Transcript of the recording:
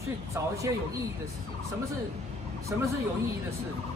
去找一些有意义的事情。什么是有意义的事？